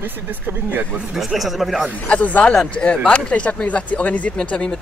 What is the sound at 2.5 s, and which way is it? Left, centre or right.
Speech, left.